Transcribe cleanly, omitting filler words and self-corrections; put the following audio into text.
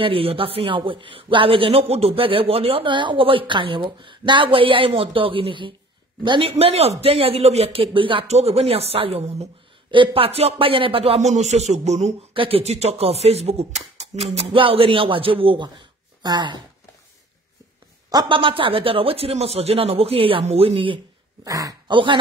rhie ye ọdafẹn iran wẹ. Wẹ a vbe ghẹ ne okhuo do bẹghe wẹ ọnii, ọnii ọ wẹ vbọ ikan yẹn vbọ. Na wẹ ya emwa ọdọ ghi ni khin. Many, many of them ya ghi lovbiẹ ke egbe, I gha to ghe wẹ ne iran sa yọ mwẹ unu. E party ọkpa yan na ba do a mu unu soso gbonu, kẹkẹ TikTok or Facebook. Wa ọghe ne iran wa je wo wa. Ah. Ọkpa ma ta vbe ẹdẹrọ, wẹ 3 months ọje na nọ, vbe okhian ya mu ore ni ye. Ah, ọvbokhan.